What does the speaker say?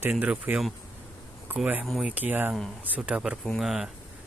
Dendrobium kueh mui kiang sudah berbunga.